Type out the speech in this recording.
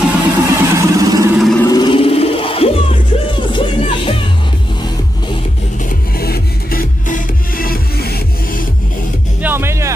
你好，美女。